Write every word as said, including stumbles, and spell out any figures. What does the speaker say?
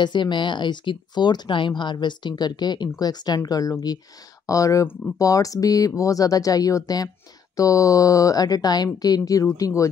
ऐसे मैं इसकी fourth time harvesting करके इनको एक्सटेंड कर लूँगी। और पॉट्स भी बहुत ज़्यादा चाहिए होते हैं, तो at a time के इनकी रूटिंग हो।